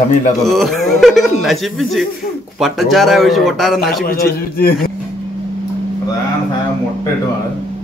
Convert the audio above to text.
നശിപ്പിച്ച് പട്ടച്ചാര ഒഴിച്ച് കൊട്ടാരം നശിപ്പിച്ച്. പ്രധാന സാധനം മുട്ടയിട്ടുമാണ്.